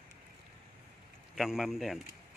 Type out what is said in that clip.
ចង់មើមទេ។